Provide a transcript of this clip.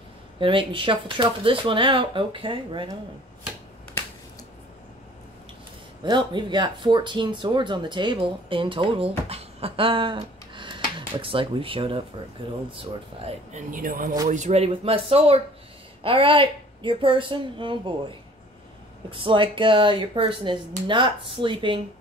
Gonna make me shuffle truffle this one out. Okay, right on. Well, we've got 14 swords on the table in total. Looks like we've showed up for a good old sword fight. And you know I'm always ready with my sword. All right, your person. Oh boy. Looks like your person is not sleeping.